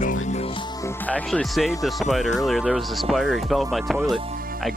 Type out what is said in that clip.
I actually saved a spider earlier. There was a spider, he fell in my toilet. I